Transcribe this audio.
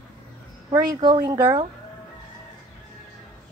Where are you going, girl?